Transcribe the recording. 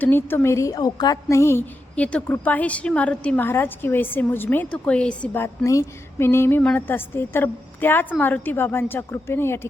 उतनी तो मेरी औकात नहीं, ये तो कृपा ही श्री मारुति महाराज की, वैसे मुझ में तो कोई ऐसी बात नहीं. मी नेहमी म्हणत असते. तर त्याच मारुती बाबांच्या कृपेने या ठिकाणी.